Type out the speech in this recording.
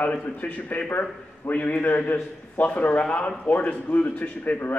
Projects with tissue paper, where you either just fluff it around or just glue the tissue paper right.